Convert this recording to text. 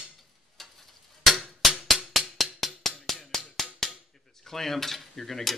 And again, if it's clamped, you're going to get